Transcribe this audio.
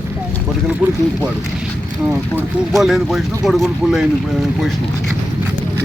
కొటికలపూడి కుంకుపాడు, కుంకుపాడు లేని పొజిషన్, కొటికలపూడి లేని పొజిషన్.